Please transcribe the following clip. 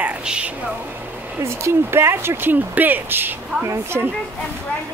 Batch. No. Is it King Bach or King Bitch? No, I'm kidding. Sanders and Brandon.